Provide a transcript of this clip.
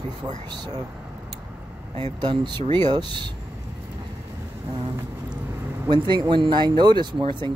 Before, so I have done Cerrillos. When I notice more things.